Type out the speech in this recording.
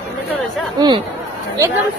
एकदम।